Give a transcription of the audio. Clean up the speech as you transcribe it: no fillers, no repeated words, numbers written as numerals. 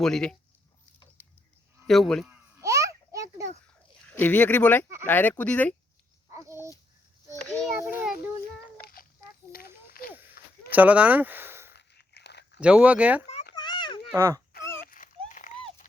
બોલી રે, એવું બોલી, એવી એકરી બોલાય, ડાયરેક્ટ કૂદી જઈ. ચલો તાણ, જવું હોય ઘેર? હા.